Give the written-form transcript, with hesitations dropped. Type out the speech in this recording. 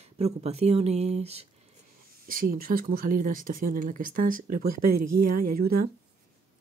Preocupaciones, si no sabes cómo salir de la situación en la que estás, le puedes pedir guía y ayuda.